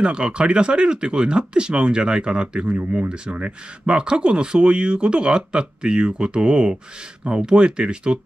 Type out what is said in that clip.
なんか駆り出されるっていうことになってしまうんじゃないかなっていうふうに思うんですよね。まあ過去のそういうことがあったっていうことを、まあ覚えてる人っ